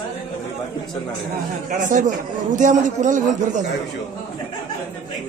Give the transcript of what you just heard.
बातमी चालणार आहे. साहेब, हृदयामध्ये कुणाला घेऊन फिरतात? काय विषय होता?